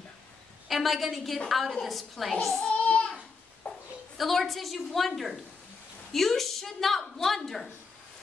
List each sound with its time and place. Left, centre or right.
0.7 s a woman's voice: centre
2.6 s child singing: left
3.6 s a sound: left
4.2 s a woman's voice: centre